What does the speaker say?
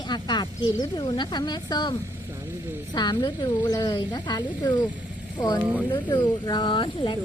อากาศกี่ฤดูนะคะแม่ส้ม สามฤดู สามฤดูเลยนะคะ ฤดูฝนฤดูร้อนและ